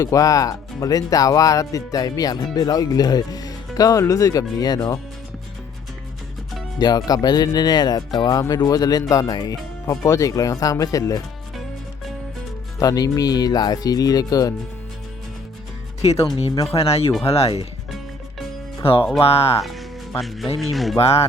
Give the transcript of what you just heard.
สึกว่ามาเล่นจาว่าแล้วติดใจไม่อยากเล่น Bedrock อีกเลย ก็รู้สึกแบบนี้อะเนาะ เดี๋ยวกลับไปเล่นแน่ๆแหละ แต่ว่าไม่รู้ว่าจะเล่นตอนไหน เพราะโปรเจกต์เรายังสร้างไม่เสร็จเลย ตอนนี้มีหลายซีรีส์เหลือเกิน ที่ตรงนี้ไม่ค่อยน่าอยู่เท่าไหร่ เพราะว่ามันไม่มีหมู่บ้าน